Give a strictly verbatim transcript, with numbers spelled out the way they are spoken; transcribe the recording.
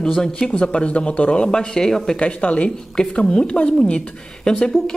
Dos antigos aparelhos da Motorola, baixei o A P K, instalei, porque fica muito mais bonito. Eu não sei por que.